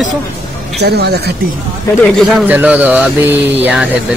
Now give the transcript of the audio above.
चलो तो अभी यहाँ से।